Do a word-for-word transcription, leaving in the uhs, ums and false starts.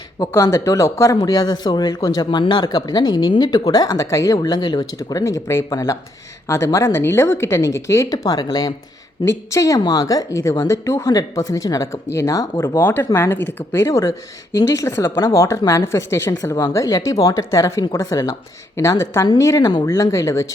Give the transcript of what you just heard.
உட்காந்துட்டோ இல்லை உட்கார முடியாத சூழல் கொஞ்சம் மண்ணாக இருக்குது அப்படின்னா நீங்கள் நின்றுட்டு கூட அந்த கையில் உள்ளங்கையில் வச்சுட்டு கூட நீங்கள் ப்ரே பண்ணலாம். அது மாதிரி அந்த நிலவுக்கிட்ட நீங்கள் கேட்டு பாருங்களேன், நிச்சயமாக இது வந்து two hundred percentage நடக்கும். ஏன்னா ஒரு வாட்டர் மேனு இதுக்கு பேர் ஒரு இங்கிலீஷில் சொல்லப்போனால் வாட்டர் மேனிஃபெஸ்டேஷன் சொல்லுவாங்க, இல்லாட்டி வாட்டர் தெரபின்னு கூட சொல்லலாம். ஏன்னா அந்த தண்ணீரை நம்ம உள்ளங்கையில் வச்சு.